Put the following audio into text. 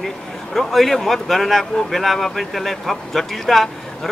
र अहिले मतगणनाको बेलामा पनि त्यसलाई थप जटिलता।